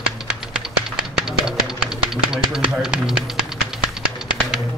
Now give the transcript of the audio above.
We play for entire team.